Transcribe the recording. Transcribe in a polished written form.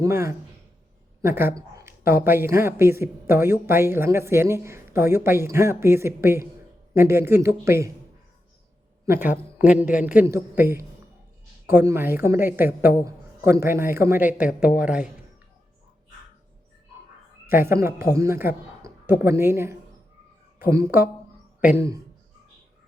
มาก นะครับ ต่อไปอีก5 ปี10ต่ออายุไปหลังเกษียณนี้ต่ออายุไปอีก5 ปี10 ปี เงินเดือนขึ้นทุกปี นะครับ เงินเดือนขึ้นทุกปี คนใหม่ก็ไม่ได้เติบโต คนภายในก็ไม่ได้เติบโตอะไร แต่สำหรับผมนะครับ ทุกวันนี้เนี่ย ผมก็เป็น